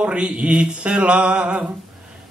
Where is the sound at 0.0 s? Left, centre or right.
Right.